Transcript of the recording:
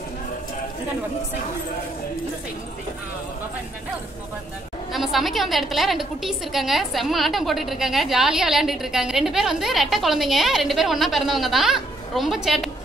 நம்ம சமைக்க வந்த இடத்துல ரெண்டு குட்டீஸ் இருக்காங்க. செம்ம ஆட்டம் போட்டுட்டு இருக்காங்க, ஜாலியா விளையாண்டுட்டு இருக்காங்க. ரெண்டு பேர் வந்து ரெட்டை குழந்தைங்க, ரெண்டு பேரும் ஒண்ணா பிறந்தவங்க தான். ரொம்ப சேட்டை.